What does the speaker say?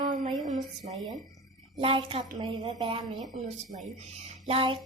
Olmayı unutmayın. Like atmayı ve beğenmeyi unutmayın. Like.